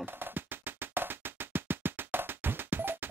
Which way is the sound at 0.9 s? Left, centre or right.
Right.